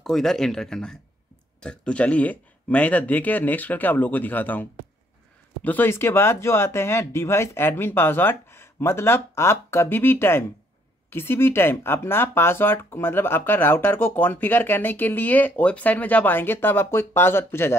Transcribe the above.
आपको इधर एंटर करना है। तो चलिए मैं इधर दे के नेक्स्ट करके आप लोगों को दिखाता हूँ। दोस्तों इसके बाद जो आते हैं device admin password, मतलब आप कभी भी टाइम किसी भी टाइम अपना पासवर्ड मतलब आपका राउटर को कॉन्फ़िगर करने के लिए वेबसाइट में जब आएंगे तब आपको एक पासवर्ड पूछा जाएगा।